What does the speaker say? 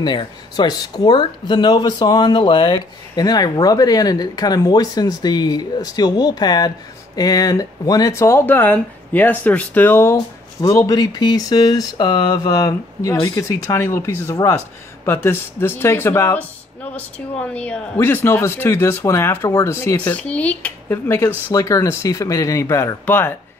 There. So I squirt the Novus on the leg, and then I rub it in, and it kind of moistens the steel wool pad. And when it's all done, yes, there's still little bitty pieces of, you know, you can see tiny little pieces of rust. But this takes about... Novus 2 on the... We just Novus 2 this one afterward to see if it sleek. Make it slicker and to see if it made it any better. But